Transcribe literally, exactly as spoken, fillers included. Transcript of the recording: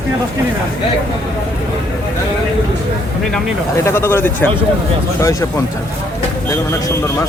আর এটা কত করে দিচ্ছেন? ছয়শো পঞ্চাশ। দেখুন অনেক সুন্দর মাছ।